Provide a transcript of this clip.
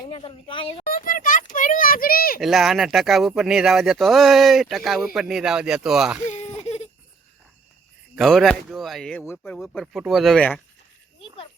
એટલે આના ટકા ઉપર નહીં રાવા દેતો, ઓય, ટકા ઉપર નહીં રાવા દેતો. આ ગૌરાય જો, આ એ ઉપર ઉપર ફૂટવો જ હવે.